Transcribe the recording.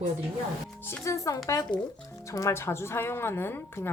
보여드리면 시즌성 빼고 정말 자주 사용하는 그냥.